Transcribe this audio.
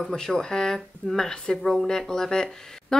With my short hair, massive roll neck, love it.